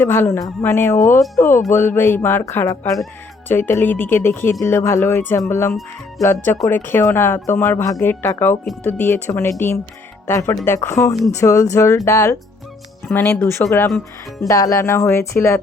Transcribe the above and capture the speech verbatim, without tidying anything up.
ভালো না, মানে ও তো বলবেই মার খারাপ। আর চৈতালি এদিকে দেখিয়ে দিল ভালো হয়েছে। আমি বললাম লজ্জা করে খেও না, তোমার ভাগের টাকাও কিন্তু দিয়েছো, মানে ডিম। তারপর দেখো ঝোল ঝোল ডাল, মানে দুশো গ্রাম ডাল আনা হয়েছিল।